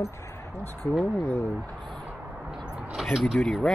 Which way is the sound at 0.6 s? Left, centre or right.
Left.